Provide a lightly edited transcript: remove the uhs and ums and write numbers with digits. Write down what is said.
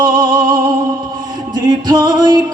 যেথায়।